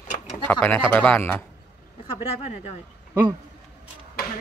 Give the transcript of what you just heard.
ขับไปนะขับไปบ้านนะ ขับไปได้ป่ะเนี่ยจอย อืม